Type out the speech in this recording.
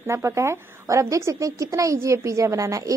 कितना पका है। और आप देख सकते हैं कितना इजी है पिज्जा बनाना।